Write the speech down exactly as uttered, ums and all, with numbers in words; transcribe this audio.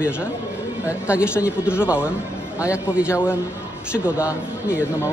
Wierzę. Tak jeszcze nie podróżowałem, a jak powiedziałem, przygoda nie jedno mało.